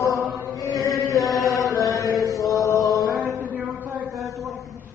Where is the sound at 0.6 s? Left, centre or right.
Left.